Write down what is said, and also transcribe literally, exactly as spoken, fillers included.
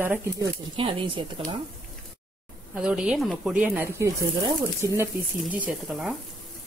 கிள்ளி வச்சிருக்கேன், அதையும் சேர்த்துக்கலாம். அதோடையே நம்ம பொடியாக நறுக்கி வச்சிருக்கிற ஒரு சின்ன பீஸ் இஞ்சி சேர்த்துக்கலாம்.